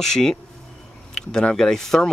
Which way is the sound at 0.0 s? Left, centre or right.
Centre.